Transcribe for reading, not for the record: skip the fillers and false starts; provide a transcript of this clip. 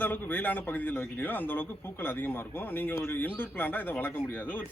அளவுக்கு வெயிலான பகுதியில் வைக்கிறீங்களோ அந்த அளவுக்கு பூக்கள் அதிகமாக இருக்கும். நீங்கள் ஒரு இன்டோர் பிளான்ட்டாக இதை வளர்க்க முடியாது. ஒரு